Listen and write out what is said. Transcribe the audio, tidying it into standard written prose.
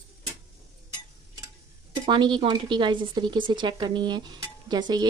तो पानी की क्वांटिटी गाइस इस तरीके से चेक करनी है, जैसे ये।